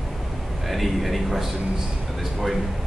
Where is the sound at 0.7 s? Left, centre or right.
Centre.